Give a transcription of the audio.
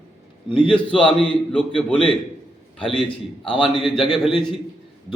নিজস্ব আমি লোককে বলে ফেলিয়েছি, আমার নিজের জায়গায় ফেলিয়েছি।